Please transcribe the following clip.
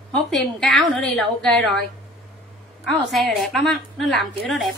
Hốt thêm một cái áo nữa đi là ok rồi. Áo màu sen này đẹp lắm á, nó làm kiểu đó đẹp.